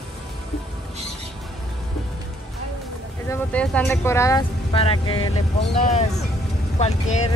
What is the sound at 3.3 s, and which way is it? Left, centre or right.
Speech, centre.